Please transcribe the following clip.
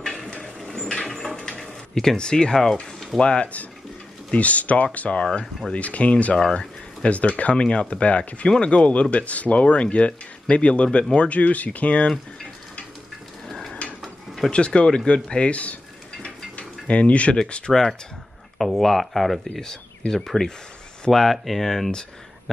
You can see how flat these stalks are, or these canes are, as they're coming out the back. If you want to go a little bit slower and get maybe a little bit more juice, you can. But just go at a good pace, and you should extract a lot out of these. These are pretty flat and